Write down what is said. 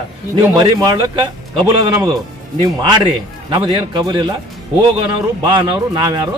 ನೀವು ಮರಿ ಮಾಡ್ಲಿಕ್ಕೆ ಕಬೂಲದ ನಮ್ಮದು, ನೀವು ಮಾಡ್ರಿ, ನಮ್ದು ಏನು ಕಬೂಲಿಲ್ಲ. ಹೋಗೋನವರು ಬಾ ಅನ್ನೋರು ನಾವ್ಯಾರು.